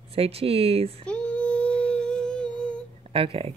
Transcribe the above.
Say cheese. Cheese. Okay.